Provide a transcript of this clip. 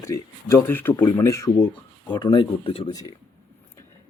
যথেষ্ট পরিমাণে শুভ ঘটনাই ঘটতে চলেছে।